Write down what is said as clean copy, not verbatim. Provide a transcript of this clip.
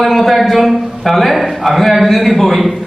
মতো একজন, তাহলে আমিও একজন যদি হই।